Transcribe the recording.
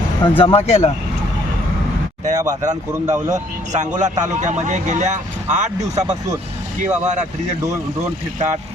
जमा केला. त्या या बाजारात करून दावलं. सांगोला तालुक्यामध्ये गेल्या 8 दिवसापासून की बाबा रात्रीचे ड्रोन फिरतात.